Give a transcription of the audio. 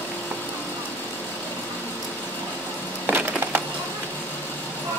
(no speech)